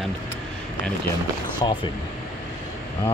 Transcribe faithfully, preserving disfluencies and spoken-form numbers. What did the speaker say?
And again, coughing.